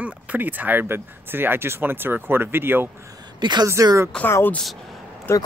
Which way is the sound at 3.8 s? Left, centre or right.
Right.